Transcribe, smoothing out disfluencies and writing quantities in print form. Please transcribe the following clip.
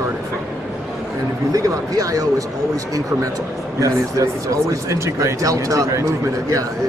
Started from. And if you think about VIO is always incremental. That is, it's always It's integrating, a delta integrating. Movement. Yeah.